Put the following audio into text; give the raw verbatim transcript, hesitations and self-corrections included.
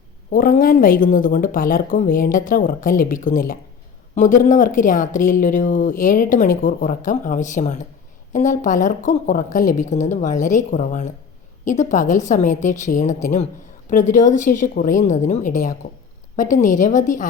ഉറങ്ങാൻ വൈകുന്നതുകൊണ്ട് പലർക്കും വേണ്ടത്ര ഉറക്കം ലഭിക്കുന്നില്ല. മുതിർന്നവർക്ക് രാത്രിയിൽ ഒരു ഏഴെട്ട് മണിക്കൂർ ഉറക്കം ആവശ്യമാണ്. എന്നാൽ പലർക്കും ഉറക്കം ലഭിക്കുന്നത് വളരെ കുറവാണ്. ഇത് പകൽ സമയത്തെ ക്ഷീണത്തിനും പ്രതിരോധശേഷി കുറയുന്നതിനും ഇടയാക്കും. മറ്റ് നിരവധി.